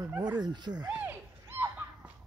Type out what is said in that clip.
Боремся.